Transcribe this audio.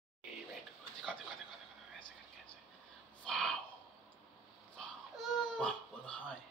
दिखा दिखा दिखा दिखा, ऐसे करके ऐसे। वाह वाह वाह, बोलो हाय।